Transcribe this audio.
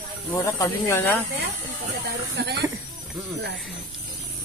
Murah kalinya na.